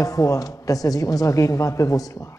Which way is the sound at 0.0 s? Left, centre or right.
Left.